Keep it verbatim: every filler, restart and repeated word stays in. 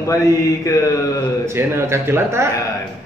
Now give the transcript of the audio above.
Kembali ke channel Kaki Lantak. Ya.